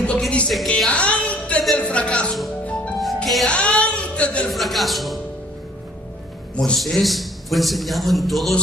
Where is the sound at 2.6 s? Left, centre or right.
Centre.